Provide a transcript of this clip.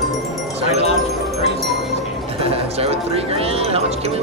My launch crazy. Start with 3 grand. How much can we